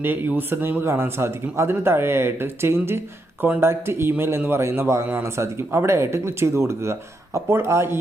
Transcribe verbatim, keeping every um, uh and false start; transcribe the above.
User name കാണാൻ സാധിക്കും. അതിന് താഴെയായിട്ട് change contact email എന്ന് പറയുന്ന ഭാഗം കാണാൻ സാധിക്കും. അവിടെയായിട്ട് ക്ലിക്ക് ചെയ്ത് കൊടുക്കുക. അപ്പോൾ ആ.